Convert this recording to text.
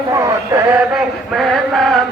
মতের মেলা।